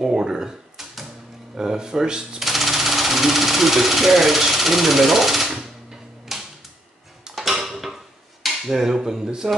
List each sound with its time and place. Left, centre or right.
0.0 s a sound: centre
1.6 s speech: centre
2.4 s speech: centre
6.3 s typewriter: centre
7.3 s cutlery: centre
9.0 s speech: centre